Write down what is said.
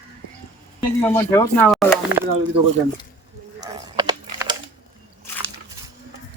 मग ठेवत नाही आम्हाला, आम्ही इकडे आलो की दोघं जण.